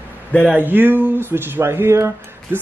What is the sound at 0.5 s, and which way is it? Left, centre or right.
Speech, right.